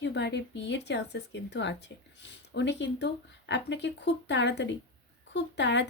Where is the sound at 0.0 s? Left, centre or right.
Left.